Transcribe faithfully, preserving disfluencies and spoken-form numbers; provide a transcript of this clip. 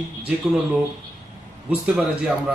যে কোনো লোক বুঝতে পারে যে আমরা।